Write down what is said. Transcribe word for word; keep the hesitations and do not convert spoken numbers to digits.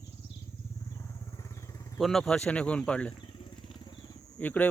पूर्ण फरशा निघून पडल्या इकडे.